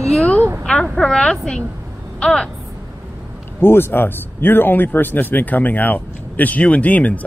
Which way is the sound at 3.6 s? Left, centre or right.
Left.